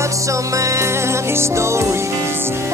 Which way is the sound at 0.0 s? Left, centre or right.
Right.